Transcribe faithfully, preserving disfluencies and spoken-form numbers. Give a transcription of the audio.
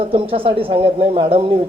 तुमच्यासाठी सांगत नाही, मॅडमनी.